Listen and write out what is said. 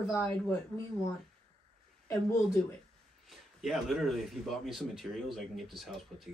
Provide what we want, and we'll do it. Yeah, literally, if you bought me some materials, I can get this house put together.